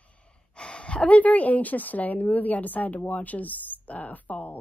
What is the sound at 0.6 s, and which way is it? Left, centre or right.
Speech, left.